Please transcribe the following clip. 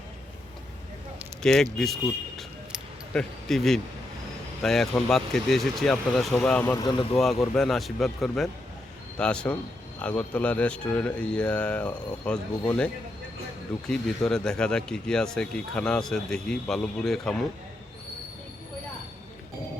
Cake, biscuit, tiffin. তাই এখন ভাত খেতে এসেছি। আপনারা সবাই আমার জন্য দোয়া করবেন, আশীর্বাদ করবেন। তা আসুন আগরতলা রেস্টুরেন্ট হজ ভবনে ঢুকি, ভিতরে দেখা যাক কী কী আছে, কি খানা আছে, দেখি ভালো পুরে খামু।